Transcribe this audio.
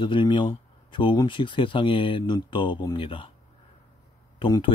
들며 조금씩 세상에 눈떠 봅니다. 동토.